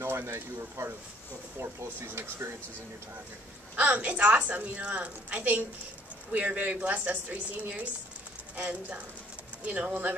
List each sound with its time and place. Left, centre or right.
0.0 s speech: right
3.7 s a woman's voice: right